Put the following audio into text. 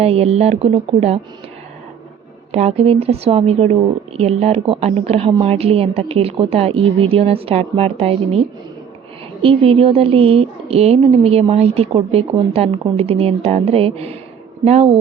ಎಲ್ಲರಿಗೂ ಕೂಡ ರಾಘವೇಂದ್ರ ಸ್ವಾಮಿಗಳು ಎಲ್ಲರಿಗೂ ಅನುಗ್ರಹ ಮಾಡಲಿ ಅಂತ ಕೇಳ್ಕೊತಾ ಈ ವಿಡಿಯೋನ ಸ್ಟಾರ್ಟ್ ಮಾಡ್ತಾ ಇದ್ದೀನಿ. ಈ ವಿಡಿಯೋದಲ್ಲಿ ಏನು ನಿಮಗೆ ಮಾಹಿತಿ ಕೊಡಬೇಕು ಅಂತ ಅಂದ್ಕೊಂಡಿದ್ದೀನಿ ಅಂತ ಅಂದರೆ, ನಾವು.